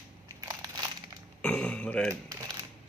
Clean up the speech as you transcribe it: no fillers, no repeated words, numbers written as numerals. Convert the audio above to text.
Red.